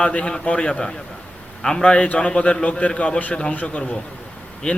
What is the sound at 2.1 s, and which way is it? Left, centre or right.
A man's voice, left.